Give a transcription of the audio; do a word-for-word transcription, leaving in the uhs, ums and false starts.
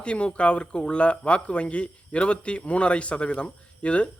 அதிமுகவிற்கு உள்ள வாக்கு வங்கி இருபத்தி மூணரை சதவீதம். இது.